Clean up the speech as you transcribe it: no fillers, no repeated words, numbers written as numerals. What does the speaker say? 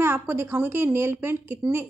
मैं आपको दिखाऊंगी कि नेल पेंट कितने